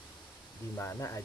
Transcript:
Di mana.